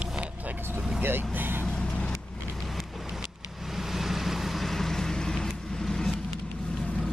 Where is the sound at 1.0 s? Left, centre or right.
Right.